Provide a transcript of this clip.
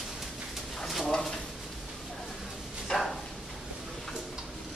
还是我。